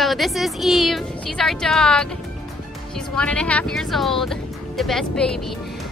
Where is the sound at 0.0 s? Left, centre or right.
Centre.